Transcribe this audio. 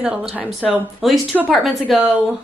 That all the time. So at least 2 apartments ago.